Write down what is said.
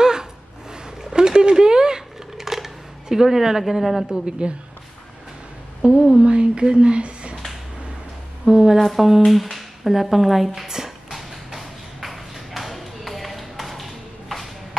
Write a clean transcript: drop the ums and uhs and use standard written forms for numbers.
Ang tindi! Siguro nilalagyan nila ng tubig yan. Oh my goodness. Oh, wala pang light.